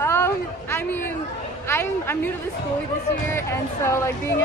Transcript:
I mean, I'm new to the school this year, and so like being